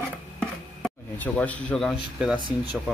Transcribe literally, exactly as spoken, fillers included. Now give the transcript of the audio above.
Gente, eu gosto de jogar uns pedacinhos de chocolate.